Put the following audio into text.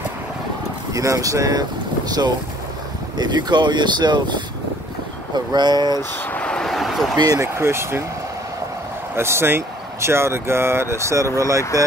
You know what I'm saying? So if you call yourself harassed for being a Christian, a saint, child of God, etc. like that,